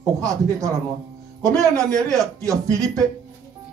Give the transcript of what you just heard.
O hā pehē talanoa. Ko e meʻa naʻa ne lea kia Filipe.